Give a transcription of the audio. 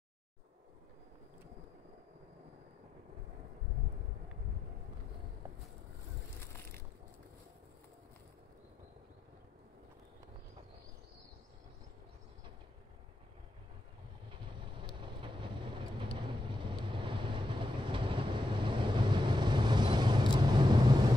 (no speech)